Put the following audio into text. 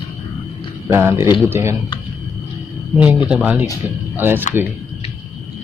Nah, nanti ribut ya kan. Mending kita balik ke let's go.